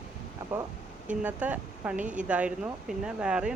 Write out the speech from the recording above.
അപ്പോൾ ഇന്നത്തെ പണി ഇതായിരുന്നു. പിന്നെ വേറെ.